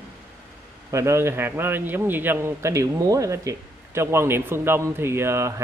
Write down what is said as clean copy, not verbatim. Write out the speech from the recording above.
Và đôi hạt nó giống như trong cái điệu múa các chị. Trong quan niệm phương Đông thì.